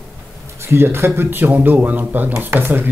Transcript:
Parce qu'il y a très peu de tirant d'eau, hein, dans ce passage du